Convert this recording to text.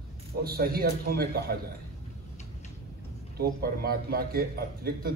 और सही अर्थों में कहा जाए तो परमात्मा के अतिरिक्त।